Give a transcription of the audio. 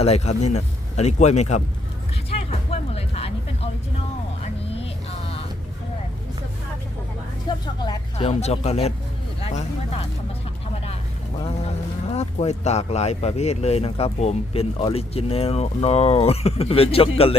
อะไรครับนี่นะอันนี้กล้วยไหมครับ ใช่ค่ะกล้วยหมดเลยค่ะ อันนี้เป็น original อันนี้เขาเรียกอะไร เสื้อผ้าไม่ถูกว่ะ เชื่อมช็อกโกแลตค่ะ เชื่อมช็อกโกแลต และอันนี้กล้วยตากธรรมชาติธรรมดา มากล้วยตากหลายประเภทเลยนะครับผมเป็น original เป็นช็อกโกแลต